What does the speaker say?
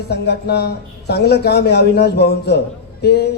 संघटना चांगलं काम आहे अविनाश भाऊंचं ते.